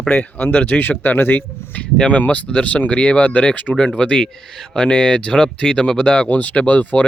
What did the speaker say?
આપણે અંદર જઈ શકતા નથી. ત્યાં અમે મસ્ત દર્શન કરી આવ્યા દરેક સ્ટુડન્ટ વતી અને ઝડપથી તમે બધા કોન્સ્ટેબલ ફોરેસ્ટ.